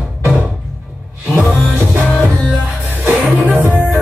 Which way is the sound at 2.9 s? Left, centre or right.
Right.